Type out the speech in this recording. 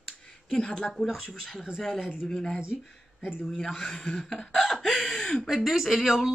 كاين هاد la couleur، شوفوا شحال غزاله هاد اللوينه هادي، هاد اللوينه ما ديوش عليا.